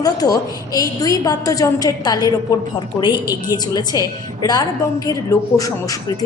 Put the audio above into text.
মূলত এই দুই বাদ্যযন্ত্রের তালের ওপর ভর করে এগিয়ে চলেছে রাঢ়বঙ্গের লোক সংস্কৃতি।